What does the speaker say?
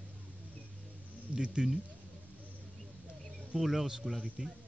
Des tenues pour leur scolarité.